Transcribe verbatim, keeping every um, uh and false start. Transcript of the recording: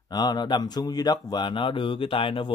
Đó, nó đâm xuống dưới đất và nó đưa cái tay nó vô.